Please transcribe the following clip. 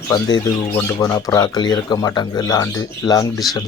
பந்தயத்துக்கு கொண்டு போனால் புறாக்கள் இருக்க மாட்டாங்க. Long distance.